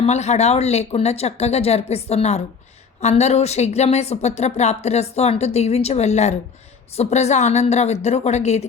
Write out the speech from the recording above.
హడావుడి లేకుండా చక్కగా జరిపిస్తున్నారు. అందరూ శీఘ్రమే సుపుత్ర ప్రాప్తిరస్తు అంటూ దీవించి వెళ్ళారు. సుప్రజ, ఆనందరావు ఇద్దరూ కూడా గేతి.